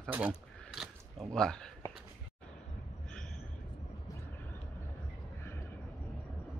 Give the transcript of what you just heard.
Tá bom. Vamos lá.